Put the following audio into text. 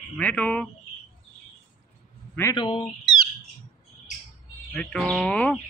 મીઠું મીઠું મીઠું.